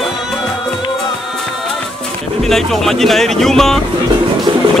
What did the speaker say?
Mimi naitwa kwa majina Heri Juma.